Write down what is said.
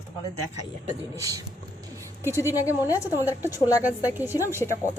তোমাদের দেখাই একটা জিনিস। কিছুদিন আগে মনে আছে তোমাদের একটা ছোলা গাছ দেখিয়েছিলাম, সেটা কত